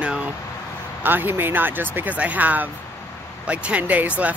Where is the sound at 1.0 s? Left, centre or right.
Right.